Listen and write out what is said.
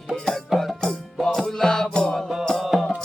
একবার মৌলা বলো।